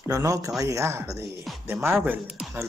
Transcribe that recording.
Lo nuevo que va a llegar de Marvel en el